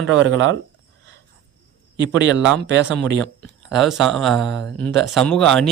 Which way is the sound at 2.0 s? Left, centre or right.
Right.